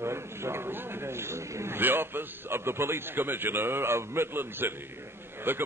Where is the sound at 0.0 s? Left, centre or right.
Right.